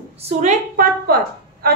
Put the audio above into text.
સુરેખ પથ પર.